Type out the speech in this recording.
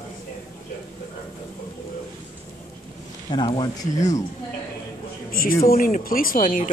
And I want you. She's phoning the police on you.